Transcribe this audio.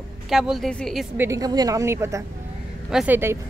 क्या बोलते हैं इस बेडिंग का मुझे नाम नहीं पता, वैसे ही टाइप।